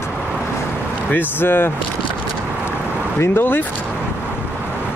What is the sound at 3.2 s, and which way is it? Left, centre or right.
Speech, left.